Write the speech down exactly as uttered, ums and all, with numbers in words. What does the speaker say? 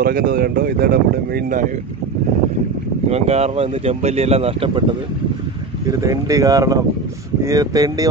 ഉറങ്ങുന്നത് കണ്ടോ? ഇതാണ് നമ്മുടെ മെയിൻ നായകൻ. ഇവൻ കാരണം ഇന്ന് ചെമ്പല്ലിയെല്ലാം നഷ്ടപ്പെട്ടത്. ഈ ഒരു തെണ്ടി കാരണം. ഈ തെണ്ടി.